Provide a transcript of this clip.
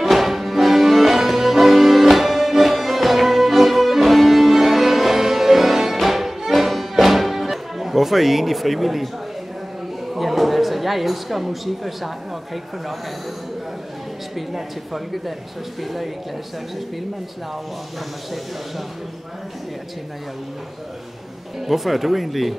Hvorfor er I egentlig frivillige? Jamen altså, jeg elsker musik og sang og kan ikke få nok af det. Spiller til folkedans og spiller i Gladsaxe Spilmandslaug og for mig selv, og så dertil, når jeg er ude. Hvorfor er du egentlig